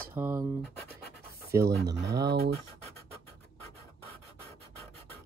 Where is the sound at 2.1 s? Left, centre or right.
Right.